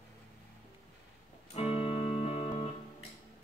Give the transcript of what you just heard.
(no speech)